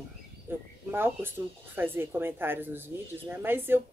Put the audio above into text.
Eu mal costumo fazer comentários nos vídeos, né? Mas eu